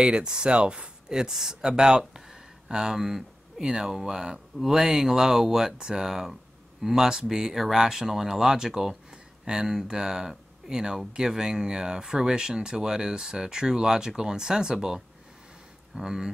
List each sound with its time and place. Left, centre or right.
0.0 s speech: right